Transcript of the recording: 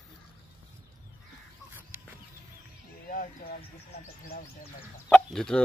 जितना।